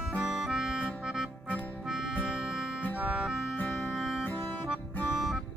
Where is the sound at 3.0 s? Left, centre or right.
Centre.